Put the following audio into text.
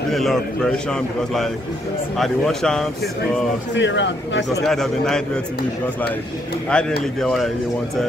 Been a lot of preparation because like at the World Champs, it was kind of a nightmare to me because like I didn't really get what I really wanted.